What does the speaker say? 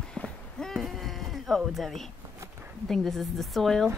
Oh, it's heavy. I think this is the soil.